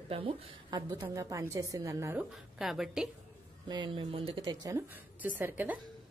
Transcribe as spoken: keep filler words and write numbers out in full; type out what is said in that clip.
చెప్పాము, అద్భుతంగా పనిచేసింది అన్నారు. కాబట్టి నేను మేము ముందుకు తెచ్చాను. చూసారు కదా.